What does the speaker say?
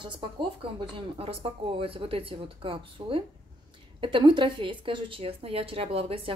Распаковка. Мы будем распаковывать вот эти вот капсулы. Это мой трофей, скажу честно. Я вчера была в гостях.